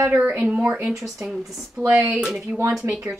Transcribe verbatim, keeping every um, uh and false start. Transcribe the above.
Better and more interesting display, and if you want to make your